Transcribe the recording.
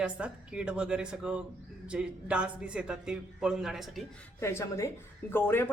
असतात, कीड वगैरे सगळं जे डास बीस येतात ते पळून जाण्यासाठी. तर याच्यामध्ये गौऱ्या पण.